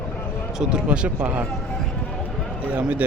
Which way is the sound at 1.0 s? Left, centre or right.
Right.